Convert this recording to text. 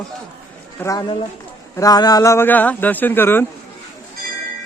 राणाला, राणा आला बघा दर्शन करून.